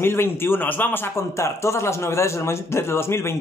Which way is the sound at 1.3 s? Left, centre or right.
Left.